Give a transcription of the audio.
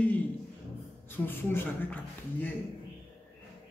Son songe avec la prière.